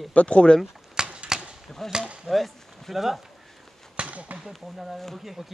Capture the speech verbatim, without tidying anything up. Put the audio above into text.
Pas de problème. T'es prêt, Jean? Ouais. Là-bas. Tour complet pour venir derrière. Ok.